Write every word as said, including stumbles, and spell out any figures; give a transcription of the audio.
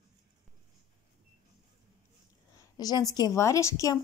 Женские варежки.